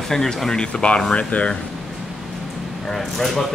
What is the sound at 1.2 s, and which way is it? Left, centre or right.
Speech, left.